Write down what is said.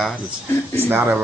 It's not a